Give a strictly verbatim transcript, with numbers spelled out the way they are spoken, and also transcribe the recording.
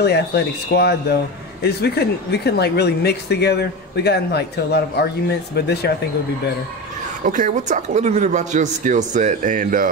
Really athletic squad though. It's we couldn't we couldn't like really mix together. We got in like to a lot of arguments, but this year I think it'll be better. Okay, we'll talk a little bit about your skill set and uh,